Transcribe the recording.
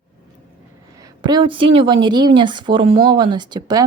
При оцінюванні рівня сформованості певного